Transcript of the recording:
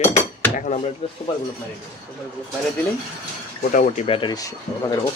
এখন আমরা এটা সুপার গ্লু মেরে দেবো। সুপার গ্লু মেরে দিলেই মোটামুটি ব্যাটারি আমাদের।